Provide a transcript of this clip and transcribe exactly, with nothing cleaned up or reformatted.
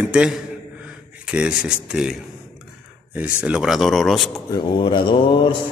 Que es este es el Obrador Orozco, Obrador.